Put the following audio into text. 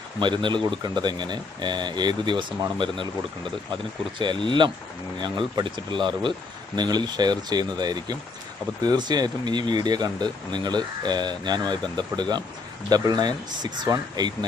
മരുന്നുകൾ കൊടുക്കേണ്ടത് എങ്ങനെ, ഏത് ദിവസമാണ് മരുന്നുകൾ കൊടുക്കേണ്ടത്, അതിനെക്കുറിച്ച് എല്ലാം ഞങ്ങൾ പഠിച്ചിട്ടുള്ള അറിവ് നിങ്ങളിൽ ഷെയർ ചെയ്യുന്നതായിരിക്കും. അപ്പോൾ തീർച്ചയായിട്ടും ഈ വീഡിയോ കണ്ട് നിങ്ങൾ ഞാനുമായി ബന്ധപ്പെടുക. 996189.